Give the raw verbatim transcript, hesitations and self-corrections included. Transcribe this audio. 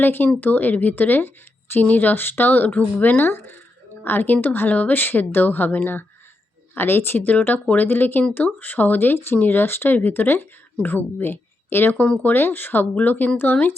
কিন্তু এর ভিতরে চিনির রসটাও ঢুকবে না আর কিন্তু ভালোভাবে সেদ্ধও হবে না। আর এই ছিদ্রটা করে দিলে কিন্তু সহজেই চিনির রসটা এর ভিতরে ঢুকবে। এরকম করে সবগুলো কিন্তু আমি।